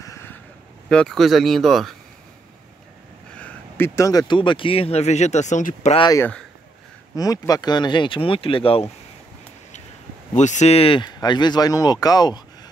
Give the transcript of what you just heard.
E olha que coisa linda, ó. Pitangatuba aqui na vegetação de praia. Muito bacana, gente, muito legal. Você às vezes vai num local.